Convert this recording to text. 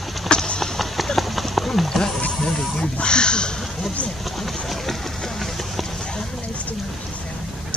That is heavy duty.